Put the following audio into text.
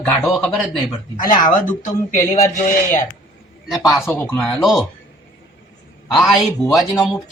ગાઢો ખબર જ નહીં પડતી. અલે, આવા દુઃખ તો હું પહેલી વાર જોઈએ યાર. એટલે પાછો કોકનો આયો. લો, હા, એ ભુવાજીનો અમુક.